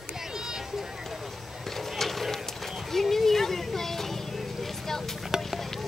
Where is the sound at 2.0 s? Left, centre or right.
Centre.